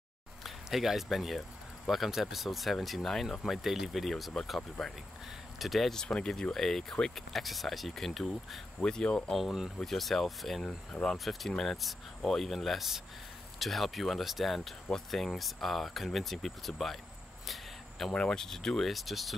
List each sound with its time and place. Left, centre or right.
0.4 s speech: centre
8.8 s speech: centre
9.4 s speech: centre
10.6 s speech: centre
11.2 s speech: centre
17.5 s a sound: centre
18.1 s speech: centre